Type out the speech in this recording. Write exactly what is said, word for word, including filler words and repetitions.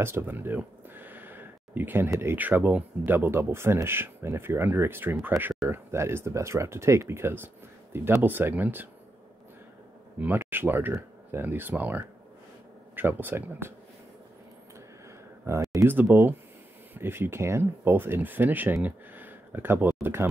rest of them do. You can hit a treble, double, double finish, and if you're under extreme pressure, that is the best route to take because the double segment, much larger than the smaller treble segment. Uh, use the bowl if you can, both in finishing a couple of the